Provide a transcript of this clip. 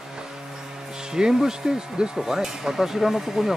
支援物資ですとかね、私らのところには。